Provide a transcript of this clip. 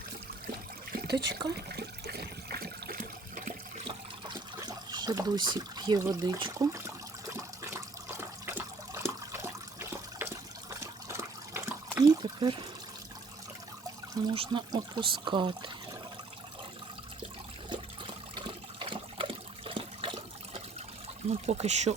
Точка. Шадусік п'є водичку. І тепер можна опускати. Ну, поки що.